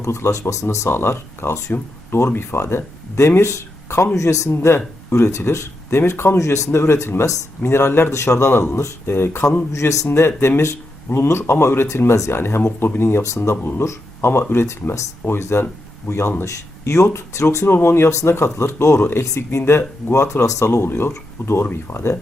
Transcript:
Pıhtılaşmasını sağlar kalsiyum. Doğru bir ifade. Demir kan hücresinde üretilir. Demir kan hücresinde üretilmez. Mineraller dışarıdan alınır. Kan hücresinde demir bulunur ama üretilmez, yani hemoglobinin yapısında bulunur ama üretilmez. O yüzden bu yanlış. İyot tiroksin hormonunun yapısına katılır. Doğru. Eksikliğinde guatr hastalığı oluyor. Bu doğru bir ifade.